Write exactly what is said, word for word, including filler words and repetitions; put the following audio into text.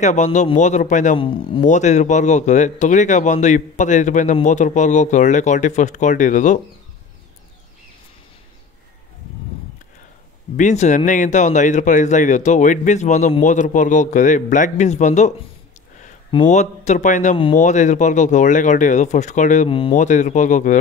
ಬಂದು ಮೂವತ್ತು ರೂಪಾಯಿಂದ ಮೂವತ್ತೈದು ರೂಪಾಯಿವರೆಗೂ ಹೋಗ್ತದೆ. ತೊಗರಿಕಾಯಿ ಬಂದು ಇಪ್ಪತ್ತೈದು ರೂಪಾಯಿಂದ ಮೂವತ್ತು ರೂಪಾಯಿವರೆಗೂ ಹೋಗ್ತದೆ. ಒಳ್ಳೆ quality, first quality ಇರೋದು. ಬೀನ್ಸ್ ನೆನ್ನೆಗಿಂತ ಒಂದು ಐದು ರೂಪಾಯಿ ರೈಸ್ ಆಗಿದೆ ಇವತ್ತು. ವೈಟ್ ಬೀನ್ಸ್ ಬಂದು ಮೂವತ್ತು ರೂಪಾಯಿವರೆಗೂ ಹೋಗ್ತದೆ. ಬ್ಲ್ಯಾಕ್ ಬೀನ್ಸ್ ಬಂದು ಮೂವತ್ತು ರೂಪಾಯಿಂದ ಮೂವತ್ತೈದು ರೂಪಾಯಿವರೆಗೂ ಹೋಗ್ತದೆ. ಒಳ್ಳೆ ಕ್ವಾಲಿಟಿ ಇರೋದು, ಫಸ್ಟ್ ಕ್ವಾಲಿಟಿ ಮೂವತ್ತೈದು ರೂಪಾಯಿವರೆಗೂ ಹೋಗ್ತದೆ.